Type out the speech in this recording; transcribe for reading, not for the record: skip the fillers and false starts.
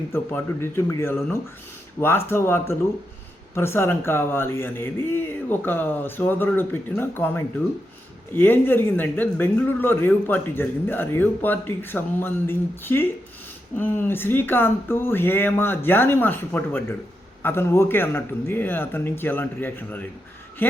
తో పాటు డిజిటల్ మీడియాలోనూ వాస్తవ వార్తలు ప్రసారం కావాలి అనేది ఒక సోదరుడు పెట్టిన కామెంటు. ఏం జరిగిందంటే, బెంగళూరులో రేవ్ పార్టీ జరిగింది. ఆ రేవ్ పార్టీకి సంబంధించి శ్రీకాంత్, హేమ, జానీ మాస్టర్ పట్టుబడ్డాడు. అతను ఓకే అన్నట్టుంది, అతని నుంచి ఎలాంటి రియాక్షన్ రాలేదు.